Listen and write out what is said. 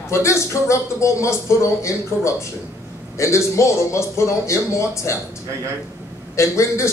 For this corruptible must put on incorruption, and this mortal must put on immortality. And when this